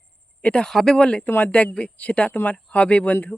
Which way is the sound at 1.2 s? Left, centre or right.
Left.